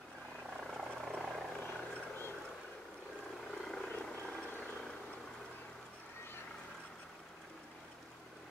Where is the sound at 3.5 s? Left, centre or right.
Centre.